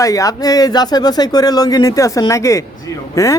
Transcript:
ভাই, আপনি যাচাই বাছাই করে লুঙ্গি নিতে আছেন নাকি? হ্যাঁ।